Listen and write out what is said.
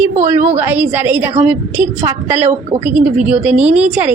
কি বলবো গাইজ। আর এই দেখো আমি ঠিক ফাঁকতালে ওকে কিন্তু ভিডিওতে নিয়ে নিয়েছি। আর।